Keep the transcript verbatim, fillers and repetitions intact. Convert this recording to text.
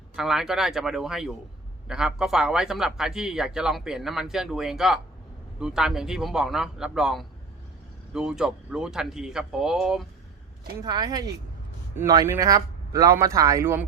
ทางร้านก็ได้จะมาดูให้อยู่นะครับ ก็ฝากเอาไว้สำหรับใครที่อยากจะลองเปลี่ยนน้ำมันเครื่องดูเองก็ ดูตามอย่างที่ผมบอกเนาะรับรอง ดูจบรู้ทันทีครับผม ทิ้งท้ายให้อีกหน่อยนึงนะครับ เรามาถ่ายรวม